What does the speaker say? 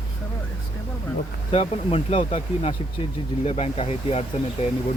सर्व स्टेबल राहणार. सर, आपण म्हटलं होता की नाशिकची जी जिल्हा बँक आहे ती अडचण येते निवडणूक.